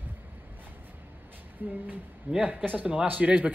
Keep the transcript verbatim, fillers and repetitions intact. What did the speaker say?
Mm, yeah, I guess that's been the last few days, but.